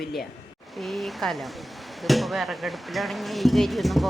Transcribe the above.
ഇല്ല. ഈ കലം ഇതിപ്പോൾ വിറകടുപ്പിലാണെങ്കിൽ ഈ കരിയൊന്നും.